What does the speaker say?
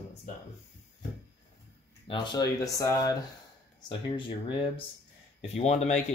It's done. Now I'll show you this side. So here's your ribs. If you wanted to make it